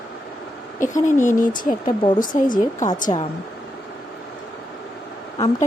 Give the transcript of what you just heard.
এখানে নিয়ে নিয়েছি একটা বড় সাইজের কাঁচা আম। আমটা।